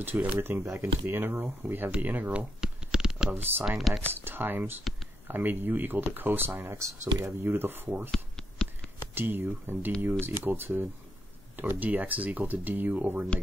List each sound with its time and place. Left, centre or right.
0.0 s speech: right
0.7 s speech: right
2.6 s shuffling cards: centre
3.3 s speech: right
3.6 s speech: centre
4.1 s speech: right
8.1 s a sound: centre
9.1 s speech: right